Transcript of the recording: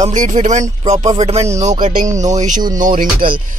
Complete fitment, proper fitment, no cutting, no issue, no wrinkle.